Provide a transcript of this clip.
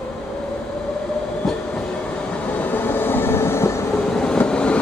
(no speech)